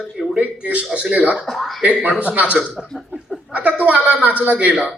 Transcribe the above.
एवढे केस असलेला एक माणूस नाचत होता. आता तो आला, नाचला, गेला.